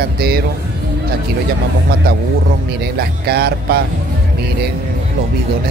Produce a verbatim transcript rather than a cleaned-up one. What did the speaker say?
Cantero, aquí lo llamamos mataburros. Miren las carpas, miren los bidones.